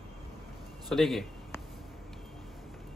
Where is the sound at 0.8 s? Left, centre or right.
Centre.